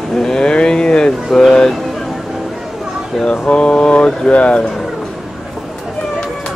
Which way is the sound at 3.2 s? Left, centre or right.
Left.